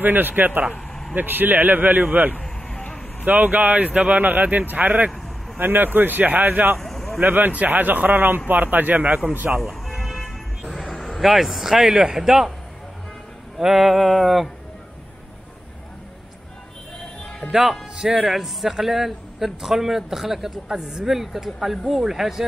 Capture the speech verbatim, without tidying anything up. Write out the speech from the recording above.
فين اش كيطرا، داكشي اللي على بالي وبالكم. So guys، دابا أنا غادي نتحرك ناكل شي حاجة، لا بانت شي حاجة أخرى راه نبارطاجيها معكم ان شاء الله. Guys، تخيلوا حدا آه حدا شارع الاستقلال، كتدخل من الدخلة كتلقى الزبل، كتلقى البول حاشا.